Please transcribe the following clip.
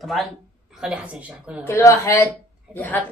طبعا خلي حسن يشرح. كل واحد يحط.